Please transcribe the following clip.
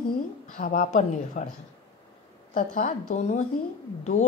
ही हवा पर निर्भर हैं तथा दोनों ही।